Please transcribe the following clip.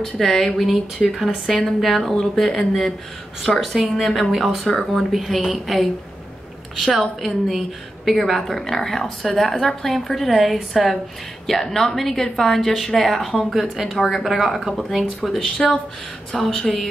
Today we need to kind of sand them down a little bit and then start sanding them, and we also are going to be hanging a shelf in the bigger bathroom in our house. So that is our plan for today. So yeah, not many good finds yesterday at HomeGoods and Target, but I got a couple things for the shelf, so I'll show you.